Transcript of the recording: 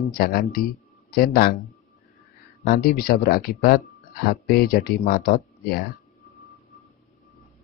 Jangan dicentang. Nanti bisa berakibat HP jadi matot ya.